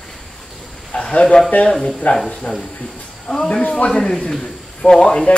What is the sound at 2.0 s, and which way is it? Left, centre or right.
Speech, left.